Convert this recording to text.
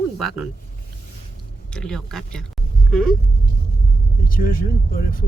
นบักนั่นจะเลี้ยวกลับจ้ะ Vi kjører rundt bare for.